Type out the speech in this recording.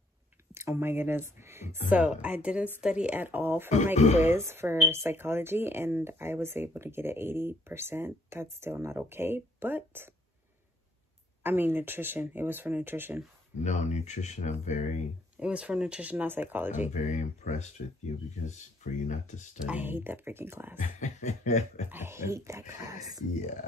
Oh my goodness. So I didn't study at all for my quiz for psychology, and I was able to get an 80%. That's still not okay, but I mean nutrition. It was for nutrition. No, nutrition, It was for nutrition, not psychology. I'm very impressed with you because for you not to study. I hate that freaking class. I hate that class. Yeah.